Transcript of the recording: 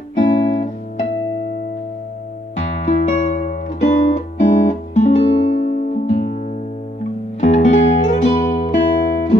(no speech)